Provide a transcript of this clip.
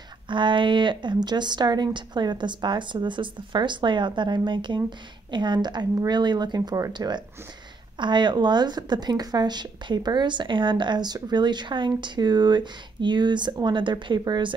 I am just starting to play with this box, so this is the first layout that I'm making, and I'm really looking forward to it. I love the Pinkfresh papers, and I was really trying to use one of their papers.